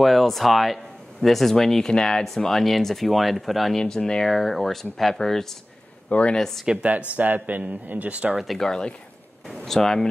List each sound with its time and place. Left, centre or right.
0.0 s speech: centre
3.7 s speech: centre
6.0 s speech: left
6.3 s speech: centre
6.8 s a man's voice: right
8.4 s speech: centre